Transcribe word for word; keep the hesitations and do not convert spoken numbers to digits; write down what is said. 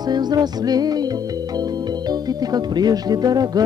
Сын взрослеет, и ты, как прежде, дорога.